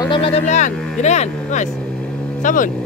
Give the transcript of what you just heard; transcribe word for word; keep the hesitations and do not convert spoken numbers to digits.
Templek-templekan. Jenengan, Mas. Sampun.